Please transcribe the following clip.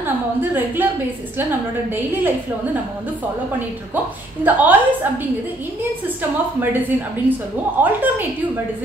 நம்ம வந்து ரெகுலர் பேசிஸ்ல நம்மளோட டெய்லி லைஃப்ல வந்து நம்ம வந்து ஃபாலோ பண்ணிட்டு இருக்கோம். இந்த ஆயுஷ் அப்படிங்கிறது Indian system of medicine அப்படின்னு சொல்லுவோம், ஆல்டர்னேட்டிவ் மெடிசின்.